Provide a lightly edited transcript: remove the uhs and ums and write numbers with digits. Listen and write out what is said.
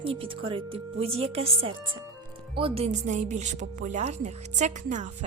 Підкорити будь-яке серце. Один з найбільш популярних – це кнафе.